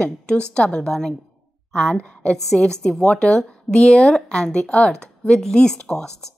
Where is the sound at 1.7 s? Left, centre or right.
Left.